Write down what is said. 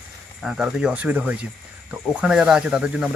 কারো কিছু অসুবিধা হয়েছে, তো ওখানে যারা আছে তাদের জন্য আমরা।